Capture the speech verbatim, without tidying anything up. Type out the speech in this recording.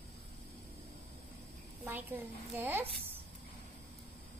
Like this.